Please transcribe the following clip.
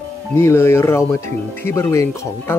นี่เลยเรามาถึงที่บริเวณของต